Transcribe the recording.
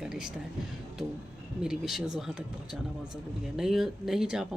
का रिश्ता है, तो मेरी विशेज़ वहाँ तक पहुँचाना बहुत ज़रूरी है। नहीं जा पाऊँ।